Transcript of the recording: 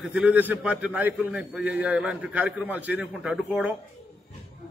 Telugu Desam party నాయకుల్ని ఇలాంటి కార్యక్రమాలు చేయకుండా అడ్డుకోవడం.